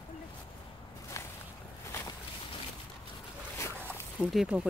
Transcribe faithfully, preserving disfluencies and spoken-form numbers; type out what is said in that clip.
우리 보고.